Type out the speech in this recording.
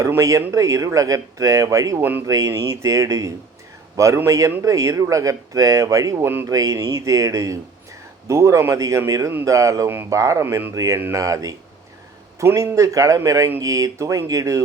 வறுமையென்ற இருளகற்ற வழி ஒன்றை நீ தேடு, வறுமையென்ற இருளகற்ற வழி ஒன்றை நீ தேடு, தூரம் அதிகம் இருந்தாலும் பாரம் என்று எண்ணாதே. துணிந்து களமிறங்கி துவங்கிடு.